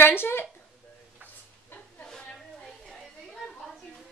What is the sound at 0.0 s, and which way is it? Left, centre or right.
Speech, left.